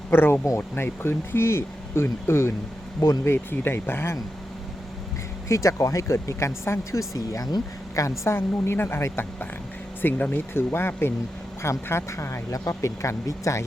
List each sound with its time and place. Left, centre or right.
0.1 s speech: left
5.5 s speech: left
7.1 s speech: left
8.2 s speech: left
10.0 s speech: left